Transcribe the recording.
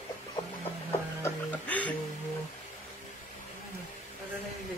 Bahay kubo. Ano na yun?